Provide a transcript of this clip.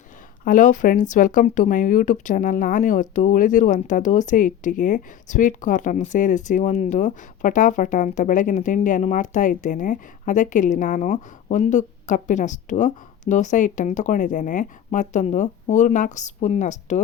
Hello friends, welcome to my YouTube channel. ನಾನಿವತ್ತು ಉಳಿದಿರುವಂಥ ದೋಸೆ ಹಿಟ್ಟಿಗೆ sweet ಕಾರ್ನನ್ನು ಸೇರಿಸಿ ಒಂದು ಫಟಾಫಟ ಅಂತ ಬೆಳಗಿನ ತಿಂಡಿಯನ್ನು ಮಾಡ್ತಾ ಇದ್ದೇನೆ. ಅದಕ್ಕಿಲ್ಲಿ ನಾನು ಒಂದು ಕಪ್ಪಿನಷ್ಟು ದೋಸೆ ಹಿಟ್ಟನ್ನು ತಗೊಂಡಿದ್ದೇನೆ. ಮತ್ತೊಂದು 3-4 ಸ್ಪೂನ್ನಷ್ಟು.